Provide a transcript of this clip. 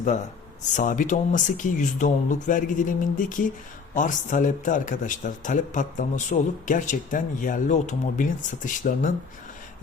Sabit olması ki %10'luk vergi dilimindeki arz talepte arkadaşlar talep patlaması olup gerçekten yerli otomobilin satışlarının